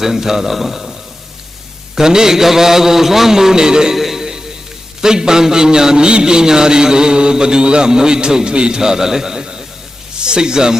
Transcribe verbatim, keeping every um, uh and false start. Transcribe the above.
ဆင်းထားတာပါ။ကနေ့ကမ္ဘာကိုလွှမ်းမိုးနေတဲ့သိပ္ပံပညာနည်းပညာတွေကိုဘယ်သူကမွေးထုတ်ပေးထားတာလဲ။စိတ်က။